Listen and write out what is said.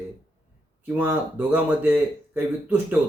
किंवा दोघांमध्ये काही वितुष्ट होत.